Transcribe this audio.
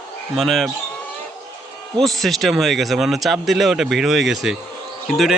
মানে push system হয়ে গেছে, মানে চাপ দিলে ওটা ভিড় হয়ে গেছে। কিন্তু এটা।